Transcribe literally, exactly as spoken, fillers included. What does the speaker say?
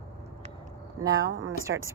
Now I'm gonna start